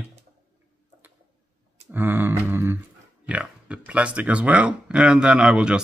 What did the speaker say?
Yeah, the plastic as well. And then I will just